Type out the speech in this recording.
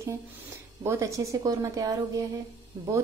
बहुत अच्छे से कौरमा तैयार हो गया है। बहुत।